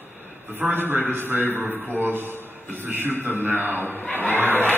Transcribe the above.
The first greatest favor, of course, is to shoot them now.